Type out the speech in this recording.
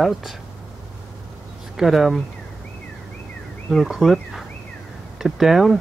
Out. It's got a little clip tip down.